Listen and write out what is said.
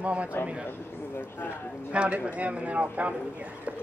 Moment, let me pound it with him, and then I'll pound it with you.